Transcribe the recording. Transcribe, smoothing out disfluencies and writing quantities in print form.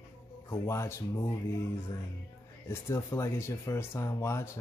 You could watch movies and it still feel like it's your first time watching.